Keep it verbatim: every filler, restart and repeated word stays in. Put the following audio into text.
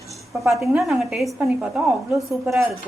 இப்போ பார்த்தீங்கன்னா நாங்கள் டேஸ்ட் பண்ணி பார்த்தோம், அவ்வளோ சூப்பராக இருக்குது.